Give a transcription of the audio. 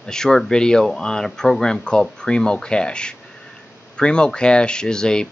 A short video on a program called PrimoCache. PrimoCache is a